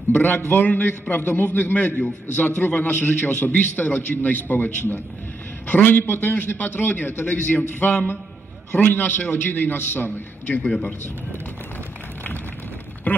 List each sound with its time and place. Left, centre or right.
0.5 s a man's voice: left
6.6 s a man's voice: left
10.6 s a man's voice: centre